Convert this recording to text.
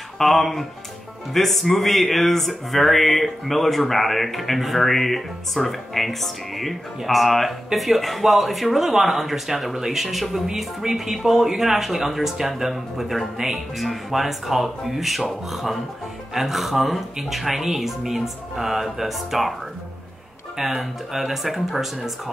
This movie is very melodramatic and very sort of angsty. Yes. If you really want to understand the relationship with these three people, you can actually understand them with their names. One is called Yu Shouheng, and Heng in Chinese means the star. And the second person is called